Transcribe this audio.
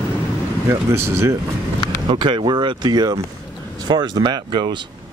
Yep, this is it. Okay, we're at the, as far as the map goes,